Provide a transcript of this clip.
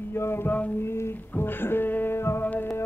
Rangi ko te ae.